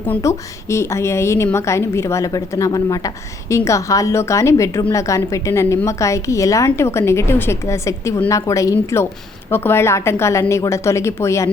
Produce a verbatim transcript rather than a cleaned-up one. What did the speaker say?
కోరుకుంటూ ఈ ఈ నిమ్మకాయని బీరువాలో పెడుతున్నాం అనమాట. ఇంకా హాల్లో కానీ బెడ్రూమ్లో కానీ పెట్టిన నిమ్మకాయకి ఎలాంటి ఒక నెగిటివ్ శక్తి ఉన్నా కూడా ఇంట్లో ఒకవేళ ఆటంకాలన్నీ కూడా తొలగిపోయి.